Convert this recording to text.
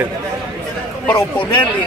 Proponerle.